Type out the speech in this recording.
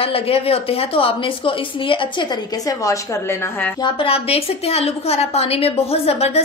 लगे हुए होते हैं, तो आपने इसको इसलिए अच्छे तरीके से वॉश कर लेना है। यहाँ पर आप देख सकते हैं आलू बुखारा पानी में बहुत जबरदस्त।